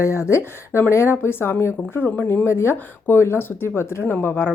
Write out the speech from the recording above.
கிடையாது. நம்ம நேராக போய் சாமியை கும்பிட்டு ரொம்ப நிம்மதியாக கோயிலெலாம் சுற்றி பார்த்துட்டு நம்ம வரலாம்.